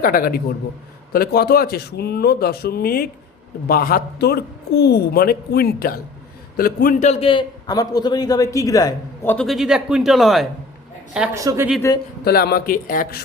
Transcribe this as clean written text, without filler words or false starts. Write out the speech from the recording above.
কাটাকাটি করব। তাহলে কত আছে? 0.72 মানে কুইন্টাল। তাহলে কুইন্টালকে আমার প্রথমে নিতে হবে কিগ্রায়। কত কেজিতে 1 কুইন্টাল হয়? 100 কেজিতে। তাহলে আমাকে 100।